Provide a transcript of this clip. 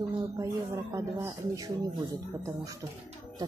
Думаю, по евро, по два ничего не будет, потому что